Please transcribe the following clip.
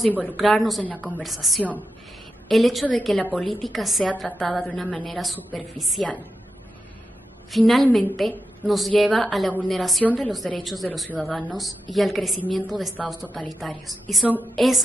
Involucrarnos en la conversación. El hecho de que la política sea tratada de una manera superficial, finalmente nos lleva a la vulneración de los derechos de los ciudadanos y al crecimiento de estados totalitarios. Y son